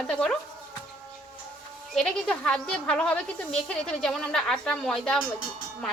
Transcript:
বড়। এটা কিন্তু হাত দিয়ে ভালোভাবে কিন্তু মেখে নিতে হবে, যেমন আমরা আটা ময়দা।